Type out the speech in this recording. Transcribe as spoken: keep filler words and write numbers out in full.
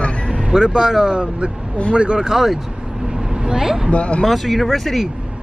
What about um the, when we go to college? What? The Monster University.